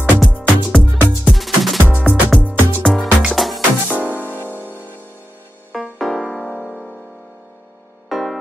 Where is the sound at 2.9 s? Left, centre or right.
Centre.